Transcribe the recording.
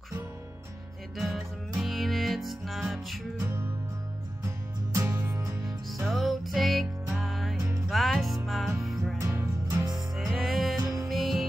Cruel, it doesn't mean it's not true. So take my advice, my friend, listen to me.